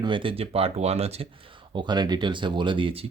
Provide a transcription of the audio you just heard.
ম্যাথের যে পার্ট 1 আছে ওখানে ডিটেলসে বলে দিয়েছি।